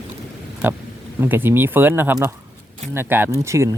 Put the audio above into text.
ครับ มันก็สิมีเฟิร์นนะครับเนาะ อากาศมันชื้น